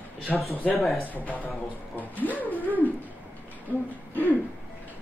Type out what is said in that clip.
Ich hab's doch selber erst vor ein paar Tagen rausbekommen.